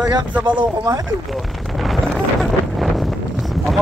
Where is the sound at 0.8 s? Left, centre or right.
Right.